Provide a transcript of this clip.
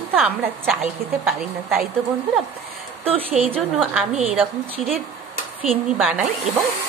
তো আমরা চাল খেতে পারি না, তাই তো বন্ধুরা? তো সেই জন্য আমি এরকম চিড়ের ফিরনি বানাই এবং।